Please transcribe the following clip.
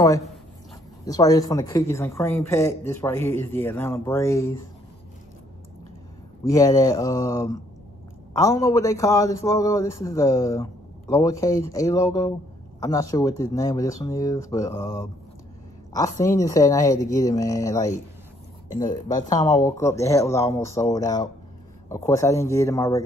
Anyway, this right here is from the Cookies and Cream pack. This right here is the Atlanta Braves. We had that, I don't know what they call this logo. This is the lowercase a logo. I'm not sure what the name of this one is, but I seen this hat and I had to get it, man. Like, by the time I woke up, the hat was almost sold out. Of course, I didn't get it in my regular.